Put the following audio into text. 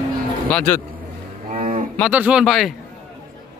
Lanjut. Matur suwun, Pak.